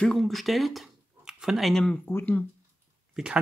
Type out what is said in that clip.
Verfügung gestellt von einem guten Bekannten.